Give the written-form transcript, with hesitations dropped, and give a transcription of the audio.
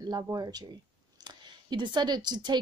Laboratory. He decided to take